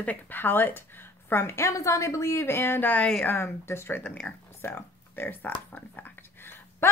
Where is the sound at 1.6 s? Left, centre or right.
Left.